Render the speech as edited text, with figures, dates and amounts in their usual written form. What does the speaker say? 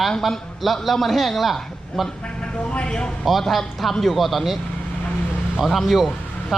มันแล้วมันแห้งแล้วล่ะ มัน มันโดนน้อยเดียว อ๋อทำอยู่ก่อนตอนนี้ อ๋อทำอยู่